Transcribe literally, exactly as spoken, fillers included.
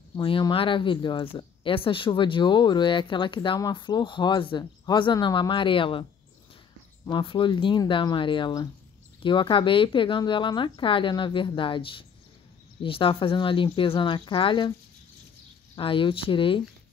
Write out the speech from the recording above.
Manhã maravilhosa. Essa chuva de ouro é aquela que dá uma flor rosa. Rosa não, amarela. Uma flor linda amarela. Que eu acabei pegando ela na calha, na verdade. A gente tava fazendo uma limpeza na calha. Aí eu tirei.